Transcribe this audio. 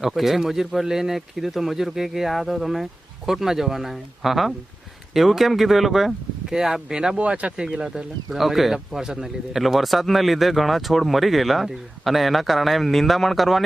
પછી મજૂર પર લઈને કીધું તો મજૂર કહે કે આ તો તમે ખોટમાં જવાના એમ. હા હા એવું કેમ કીધું એ લોકોએ? કે આ ભેંડા બહુ આછા થઈ ગયેલા હતા એટલે બધા મરી ગયેલા વરસાદના લીધે. એટલે વરસાદના લીધે ઘણા છોડ મરી ગયેલા મરી ગયા. અને એના કારણે એમ નિંદામણ કરવાની.